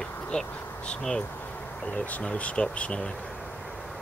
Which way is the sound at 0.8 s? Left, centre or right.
Centre.